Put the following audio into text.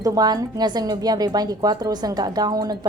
Duman nga sang Nobyembre 24 sang kaagahon.